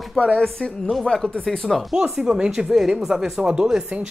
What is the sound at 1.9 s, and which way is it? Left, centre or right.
Speech, centre.